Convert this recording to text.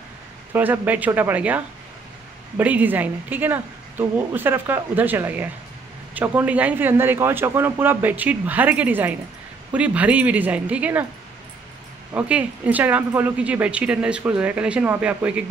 थोड़ा सा बेड छोटा पड़ गया, बड़ी डिज़ाइन है, ठीक है ना, तो वो उस तरफ का उधर चला गया है। चौकोन डिज़ाइन, फिर अंदर एक और चौकोन और पूरा बेडशीट भर के डिज़ाइन है, पूरी भरी हुई डिज़ाइन, ठीक है ना। ओके, इंस्टाग्राम पे फॉलो कीजिए bedsheet_Zoya collection, वहाँ पे आपको एक एक।